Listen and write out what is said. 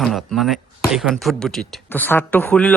মানে এইখন ফুটবুটিত। তো চাৰ্টটো খুলি।